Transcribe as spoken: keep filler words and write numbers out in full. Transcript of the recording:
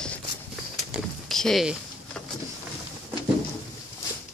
Okay.